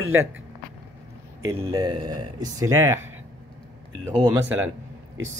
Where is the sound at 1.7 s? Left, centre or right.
Centre.